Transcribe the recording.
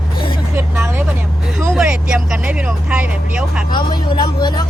ขึ้นนางเลยปะเนี่ยเขาบ่ได้เตรียมกันได้พี่น้องไทยแบบเลี้ยวค่ะ เขามาอยู่ลำเพลินเขา